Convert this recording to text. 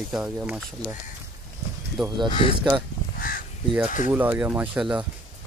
आ गया माशाल्लाह 2023 का। ये अर्तुगरुल आ गया माशाल्लाह।